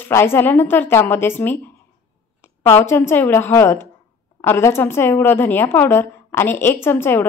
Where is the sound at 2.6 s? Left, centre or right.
Centre.